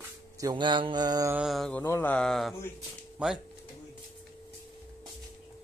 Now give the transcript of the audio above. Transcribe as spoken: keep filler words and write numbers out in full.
Chiều ngang của nó là mấy?